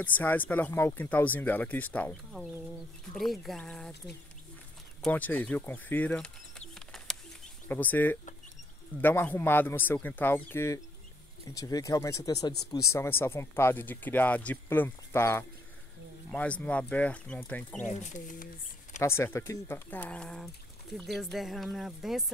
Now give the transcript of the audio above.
R$ 500 para ela arrumar o quintalzinho dela. Aqui está. Oh, obrigado. Conte aí, viu? Confira. Para você dar uma arrumada no seu quintal, porque a gente vê que realmente você tem essa disposição, essa vontade de criar, de plantar. Mas no aberto não tem como. Meu Deus. Tá certo aqui? Tá. Tá. Que Deus derrame a bênção.